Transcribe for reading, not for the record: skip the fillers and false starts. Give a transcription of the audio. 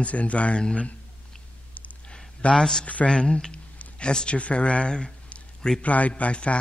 Environment. Basque friend Esther Ferrer replied by fax.